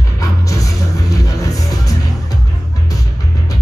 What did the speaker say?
I'm just a realist.